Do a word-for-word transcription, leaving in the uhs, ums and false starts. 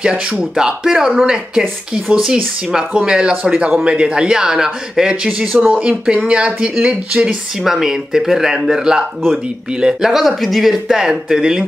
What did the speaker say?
Piaciuta, però non è che è schifosissima come è la solita commedia italiana, eh, ci si sono impegnati leggerissimamente per renderla godibile. La cosa più divertente dell'intero